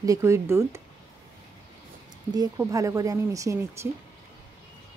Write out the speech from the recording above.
Liquid দুধ। দিয়ে খুব ভালো করে আমি মিশিয়ে নিচ্ছি।